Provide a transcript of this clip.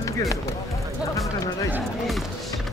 続けるとこれなかなか長いです。